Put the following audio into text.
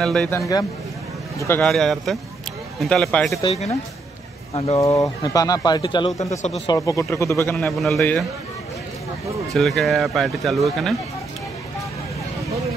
Nel dai tan ge joka gari ayarte intale party tai kina ando nepana party chalu tante sob solpo kutre ko dube kana ne bunel dai chilke party chalu kana.